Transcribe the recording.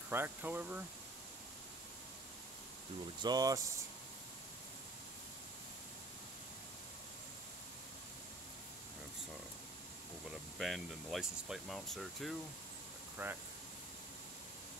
Cracked, however. Dual exhaust. That's a little bit of bend in the license plate mounts there too. A crack.